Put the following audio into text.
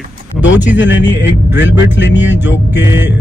दो चीज़ें लेनी है, एक ड्रिल बिट लेनी है जो कि